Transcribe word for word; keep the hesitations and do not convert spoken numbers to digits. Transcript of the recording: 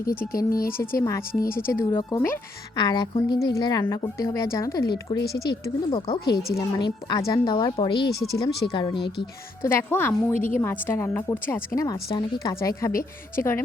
Chicken নিয়ে এসেছে, মাছ নিয়ে এসেছে দু রকমের। আর এখন কিন্তু এগুলো রান্না করতে হবে। আর জানো তো লেট করে এসেছি, একটু কিন্তু বকাও খেয়েছিলাম, মানে আজান দেওয়ার পরেই এসেছিলাম সে কারণে আর কি। তো দেখো আম্মু ওইদিকে মাছটা রান্না করছে, আজকে না মাছটা নাকি কাঁচাই খাবে, সে কারণে।